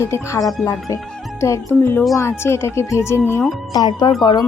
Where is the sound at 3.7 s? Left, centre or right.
Left.